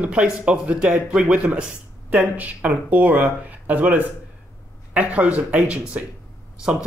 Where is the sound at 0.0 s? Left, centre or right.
Centre.